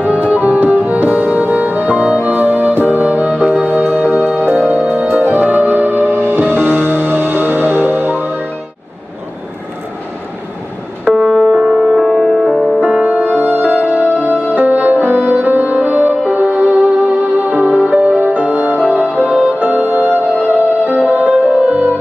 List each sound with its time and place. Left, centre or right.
0.0 s music: right
11.1 s music: centre
11.4 s music: centre
12.0 s music: centre
13.4 s music: right
20.8 s music: right